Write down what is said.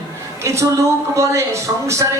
কিছু লোক বলে সংসারে।